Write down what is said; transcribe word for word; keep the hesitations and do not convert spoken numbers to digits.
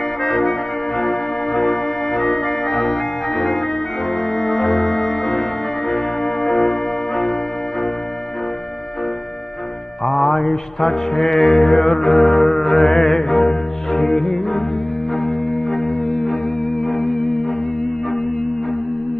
A šta će reći?